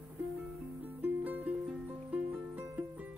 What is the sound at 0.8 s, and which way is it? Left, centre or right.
Music, right.